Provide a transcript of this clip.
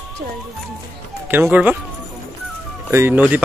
কেমন করবা? ওই নদী।